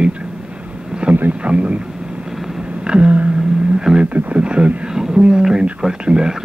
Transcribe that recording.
Something from them? I mean, it's a strange question to ask.